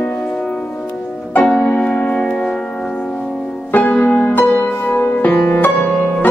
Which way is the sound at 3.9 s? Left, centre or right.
Left.